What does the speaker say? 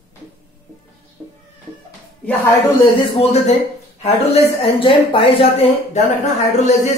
या हाइड्रोलेजेस बोलते थे। हाइड्रोलेज एंजाइम पाए जाते हैं, ध्यान रखना हाइड्रोलेजेस।